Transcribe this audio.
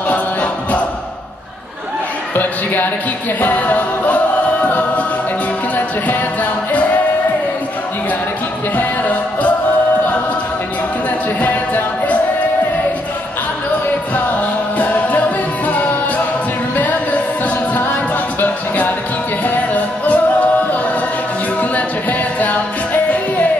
But you gotta keep your head up, oh, and you can let your hair down, hey. You gotta keep your head up, oh, and you can let your hair down, hey. I know it's hard, I know it's hard to remember sometimes, but you gotta keep your head up, oh, and you can let your hair down, hey.